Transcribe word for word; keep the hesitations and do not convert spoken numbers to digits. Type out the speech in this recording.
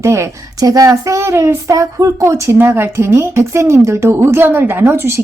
제가 세일을 싹 훑고 지나갈 테니 백세님들도 의견을 나눠주시기.